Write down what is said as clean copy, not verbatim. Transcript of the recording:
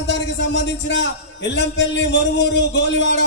ప్రాంతానికి సంబంధించిన ఎల్లంపల్లి, మొరుమూరు, గోలివాడ,